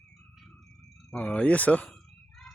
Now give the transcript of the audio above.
Ayos oh.